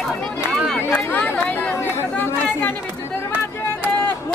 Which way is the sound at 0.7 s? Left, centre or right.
Centre.